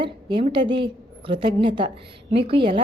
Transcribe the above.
ఏమిటది? కృతజ్ఞత. మీకు ఎలా